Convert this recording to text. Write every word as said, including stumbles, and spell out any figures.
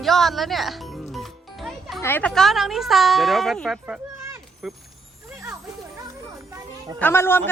ยอดแล้วเนี่ย ไหนตะกร้อน้องนิสา เดี๋ยวเดี๋ยวแฟตแฟตแฟต เอามารวมกัน.